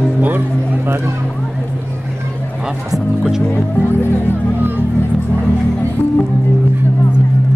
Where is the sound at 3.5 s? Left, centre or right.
Left.